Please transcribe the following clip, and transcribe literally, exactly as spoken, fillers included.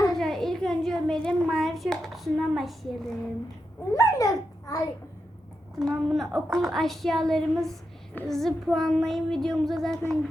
Arkadaşlar, ilk önce Ömer'in mavi çöp kutusundan başlayalım. Ben de ay, Tamam, bunu okul eşyalarımızı puanlayın videomuza zaten.